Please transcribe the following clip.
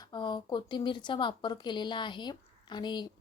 कोथिंबीरचा वापर केलेला आहे आणि.